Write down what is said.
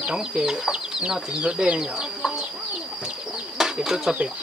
Roob ces noj txiv ntxuag dej yom. Ces tuaj txog pem.